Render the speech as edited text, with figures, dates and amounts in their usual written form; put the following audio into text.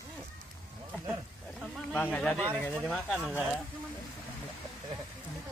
Bang, nggak jadi nih, nggak jadi makan saya.